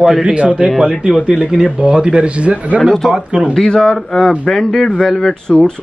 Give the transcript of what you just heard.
Fabrics होते हैं, quality होती है, लेकिन ये बहुत ही प्यारी चीज है। अगर मैं बात करूं, these are branded velvet suits.